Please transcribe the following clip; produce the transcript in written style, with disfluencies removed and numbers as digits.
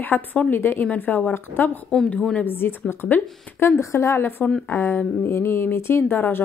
فرن اللي دائما فيها ورق الطبخ ومدهونه بالزيت من قبل. كندخلها على فرن يعني 200 درجه.